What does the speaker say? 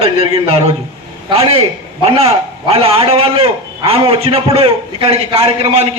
జరిగింది ఆ రోజు. కానీ మొన్న వాళ్ళ ఆడవాళ్ళు ఆమె వచ్చినప్పుడు ఇక్కడికి కార్యక్రమానికి.